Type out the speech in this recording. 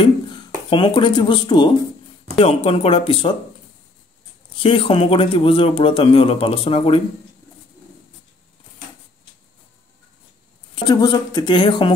সমকোণী ত্ৰিভুজটো অংকন কৰাৰ পিছত সেই সমকোণী ত্ৰিভুজৰ ওপৰত আমি অলপ আলোচনা কৰিম। ত্ৰিভুজক তেতিয়াহে।